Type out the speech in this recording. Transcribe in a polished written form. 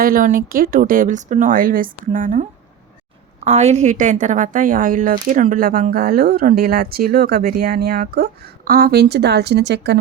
ఆయిల్లోనికి 2 table spoon oil వేసుకున్నాను. Oil heat అయిన తర్వాత ఈ ఆయిల్లోకి 2 లవంగాలు, 2 ఇలాచీలు, ఒక బిర్యానీ ఆకు, హాఫ్ ఇంచ్ దాల్చిన చెక్కను.